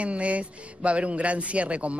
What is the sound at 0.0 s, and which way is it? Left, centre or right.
Speech, right.